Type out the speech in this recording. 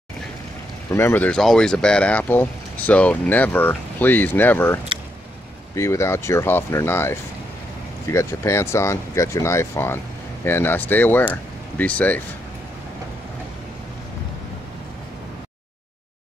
Remember, there's always a bad apple, so never, please never be without your Hofner knife. If you got your pants on, you got your knife on. And stay aware, be safe.